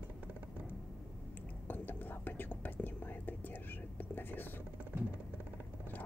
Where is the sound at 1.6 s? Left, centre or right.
Left.